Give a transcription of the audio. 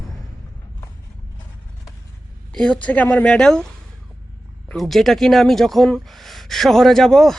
এই হচ্ছে কি আমার মেডেল, যেটা কিনা আমি যখন শহরে যাব।